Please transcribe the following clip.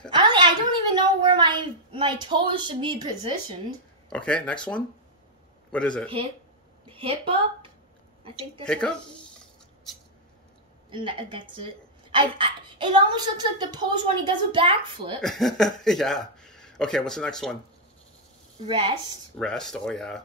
I don't even know where my toes should be positioned. Okay, next one. What is it? Hip up? I think that's Hiccup? And that's it. It almost looks like the pose when he does a backflip. Yeah. Okay, what's the next one? Rest. Rest, oh yeah.